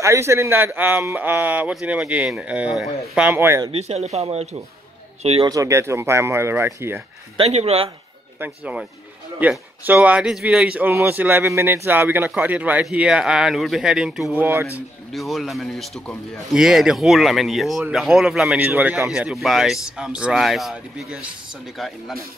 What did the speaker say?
Are you selling that, what's your name again? Palm oil. Palm oil. Do you sell the palm oil too? So you also get some palm oil right here. Thank you, brother. Thank you so much. Yeah, so this video is almost 11 minutes. We're gonna cut it right here and we'll be heading towards the whole Lamin used to come here. Yeah, the whole Lamin, yes. The whole of Lamin usually come here to buy rice. The biggest sandika in Lamin.